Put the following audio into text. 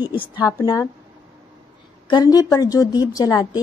स्थापना करने पर जो दीप जलाते।